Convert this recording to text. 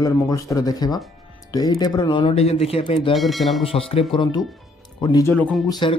ମଙ୍ଗଳସୂତ୍ର ଦେଖେଇବା। ତ ଏଇ ଟାଇପ୍ର ନୂଆ ନୂଆ ଡିଜାଇନ୍ ଦେଖିବା ପାଇଁ ଦୟାକରି ଚ୍ୟାନେଲକୁ ସବସ୍କ୍ରାଇବ୍ କରନ୍ତୁ ଓ ନିଜ ଲୋକଙ୍କୁ ସେୟାର।